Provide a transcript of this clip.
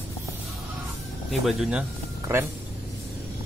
Ini bajunya keren.